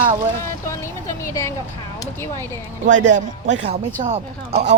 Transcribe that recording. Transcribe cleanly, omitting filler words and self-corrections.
เว้ย ตัวนี้มันจะมีแดงกับขาว เมื่อกี้ไวน์แดงอันนี้ ไวน์แดงไวน์ขาวไม่ชอบ ไวน์ขาว เอา